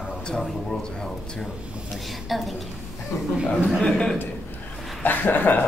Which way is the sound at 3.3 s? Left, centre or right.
Centre.